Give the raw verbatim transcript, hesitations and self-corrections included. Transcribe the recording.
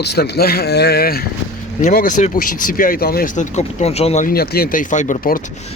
Podstępne. Eee, nie mogę sobie puścić C P I, to on jest tylko podłączona linia T N T i Fiberport.